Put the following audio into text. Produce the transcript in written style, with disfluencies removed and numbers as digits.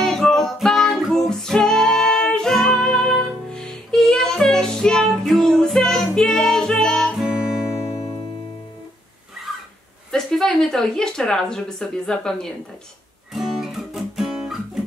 Jego Pan Bóg strzeże. I ja też jak Józef wierzę. Zaśpiewajmy to jeszcze raz, żeby sobie zapamiętać.